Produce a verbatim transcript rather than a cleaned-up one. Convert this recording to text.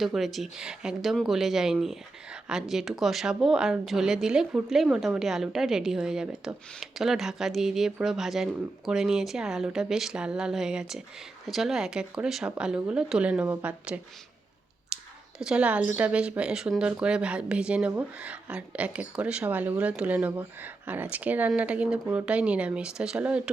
করেছি, একদম গলে যায়নি। আর যেটু কষাবো আর ঝোলে দিলে ফুটলেই মোটামুটি আলুটা রেডি হয়ে যাবে। তো চলো ঢাকা দিয়ে দিয়ে পুরো ভাজা করে নিয়েছি, আর আলুটা বেশ লাল লাল হয়ে গেছে। তো চলো এক এক করে সব আলুগুলো তুলে নেবো পাত্রে। তো চলো আলুটা বেশ সুন্দর করে ভেজে নেবো আর এক এক করে সব আলুগুলো তুলে নেবো। আর আজকের রান্নাটা কিন্তু পুরোটাই নিরামিষ। তো চলো একটু।